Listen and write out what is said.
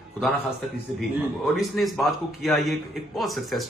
खुदा ना खास्ता किसी से भीख मांगो। और इसने इस बात को किया, ये एक बहुत सक्सेस।